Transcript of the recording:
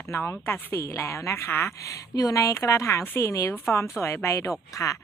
น้องกัดสีแล้วนะคะ อยู่ในกระถาง4 นิ้วฟอร์มสวยใบดกค่ะ